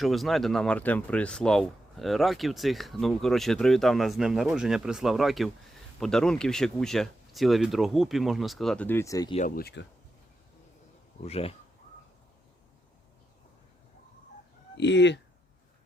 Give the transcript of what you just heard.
Що ви знаєте, нам Артем прислав раків цих. Ну, коротше, привітав нас з днем народження, прислав раків, подарунків ще куча, ціле відро гупі, можна сказати. Дивіться, які яблучка. Уже. І.